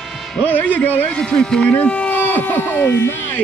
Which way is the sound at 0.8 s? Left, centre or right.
Left.